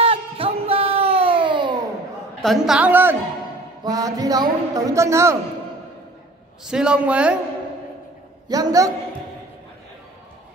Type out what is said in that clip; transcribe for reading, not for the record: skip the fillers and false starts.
Không vào. Tỉnh táo lên và thi đấu tự tin hơn. Silo Nguyễn, Văn Đức.